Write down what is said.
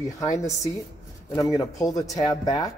Behind the seat, and I'm going to pull the tab back.